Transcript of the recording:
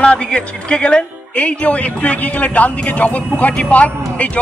দিকে ছিটকে গেলেন। এই যে একটু এগিয়ে গেলে ডান দিকে জগৎ মুখার্জি পার্ক, এই।